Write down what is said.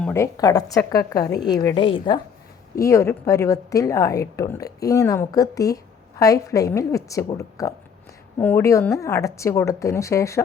നമ്മുടെ കടച്ചക്ക കറി ഇവിടെ ഇതാ ഈ ഒരു പരുവത്തിൽ ആയിട്ടുണ്ട്. ഇനി നമുക്ക് തീ ഹൈ ഫ്ലെയിമിൽ വെച്ച് കൊടുക്കാം. മൂടി ഒന്ന് അടച്ചു കൊടുത്തതിന് ശേഷം.